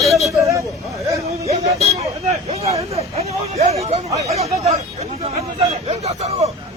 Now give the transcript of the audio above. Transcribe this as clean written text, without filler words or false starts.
ఏం చేస్తావు?